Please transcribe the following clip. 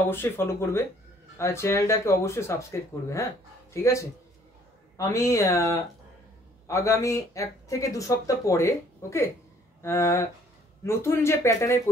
অবশ্যই ফলো করবে আর চ্যানেলটাকে অবশ্যই সাবস্ক্রাইব করবে। হ্যাঁ, ঠিক আছে। আমি আগামী 1 থেকে 2 সপ্তাহ পরে, ওকে, নতুন যে প্যাটার্নের।